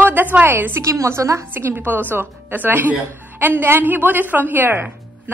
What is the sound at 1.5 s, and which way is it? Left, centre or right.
Speech, right.